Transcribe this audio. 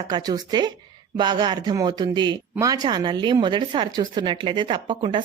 చూస్తే బాగా అర్థమవుతుంది. మా ఛానల్ని మొదటిసారి చూస్తున్నట్లయితే తప్పకుండా.